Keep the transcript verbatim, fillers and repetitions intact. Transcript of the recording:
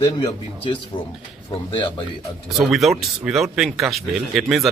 Then we have been chased from, from there by anti So without without paying cash bail, it means that.